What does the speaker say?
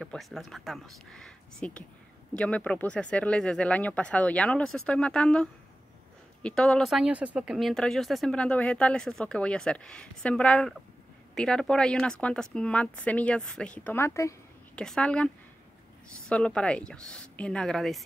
Pues las matamos. Así que yo me propuse hacerles desde el año pasado, ya no los estoy matando. Y todos los años es lo que, mientras yo esté sembrando vegetales, es lo que voy a hacer. Sembrar, tirar por ahí unas cuantas semillas de jitomate que salgan solo para ellos, en agradecimiento.